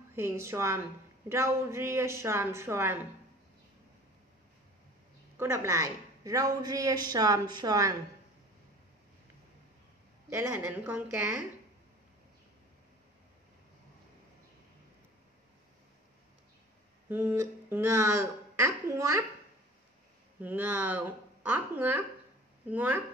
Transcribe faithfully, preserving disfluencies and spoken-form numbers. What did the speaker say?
Huyền xoàm, râu ria xoàm xoàm. Cô đọc lại, râu ria xoàm xoàm. Đây là hình ảnh con cá. Ngờ áp ngoáp, ngờ óp ngoáp, ngoáp.